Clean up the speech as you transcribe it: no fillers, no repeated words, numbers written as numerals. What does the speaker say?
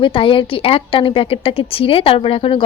তাই আর কি এক টানে প্যাকেটটাকে ছিঁড়ে তারপরে এখন।